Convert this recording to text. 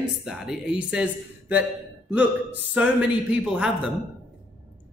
That. He says that, look, so many people have them.